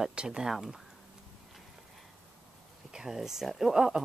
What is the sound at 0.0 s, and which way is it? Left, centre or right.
Speech, centre.